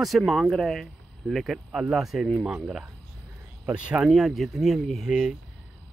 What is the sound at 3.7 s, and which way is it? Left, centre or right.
Speech, right.